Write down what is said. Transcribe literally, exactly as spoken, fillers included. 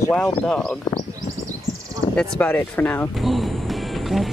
Wild dog. That's about it for now.